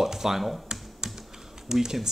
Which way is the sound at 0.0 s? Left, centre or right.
Centre.